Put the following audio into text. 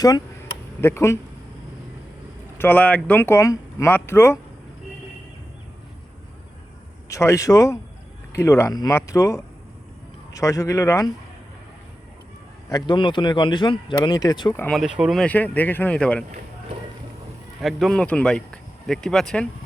দেখুন, চলা একদম কম, মাত্র 600 কিলো রান, মাত্র 600 কিলো রান, একদম নতুনের কন্ডিশন। যারা নিতে ইচ্ছুক আমাদের শোরুমে এসে দেখে শুনে নিতে পারেন। একদম নতুন বাইক দেখতে পাচ্ছেন।